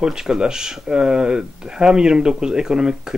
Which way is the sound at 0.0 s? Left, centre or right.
Centre.